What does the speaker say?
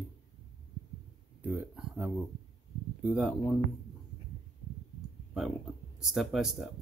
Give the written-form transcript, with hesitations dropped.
Do it. I will do that one by one, step by step.